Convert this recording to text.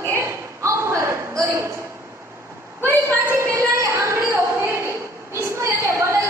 કે અપહરણ કર્યું છે. ફરી પાછી પેલાએ આંગળીઓ ફેરવી. વિસ્મય અને વલય.